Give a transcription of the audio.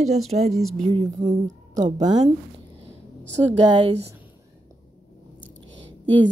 Just try this beautiful turban. So guys, this is